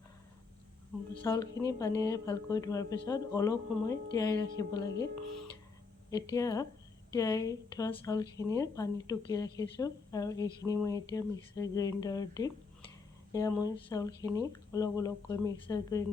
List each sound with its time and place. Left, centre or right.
1.2 s a woman's voice: centre
6.1 s a woman's voice: centre